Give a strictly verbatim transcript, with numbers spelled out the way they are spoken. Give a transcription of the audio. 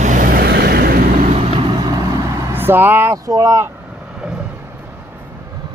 सहा सोळा.